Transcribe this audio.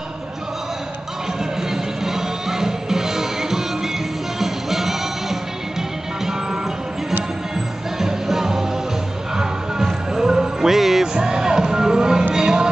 Wave.